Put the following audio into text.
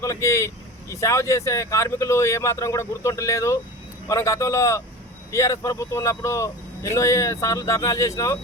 ఈ సేవ చేసే కార్మికులు ఏమాత్రం కూడా గుర్తుంటలేదు. మనం గతంలో టీఆర్ఎస్ ప్రభుత్వం ఉన్నప్పుడు ఎన్నో సార్లు ధర్నాలు చేసినాం.